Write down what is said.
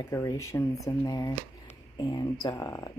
Decorations in there, and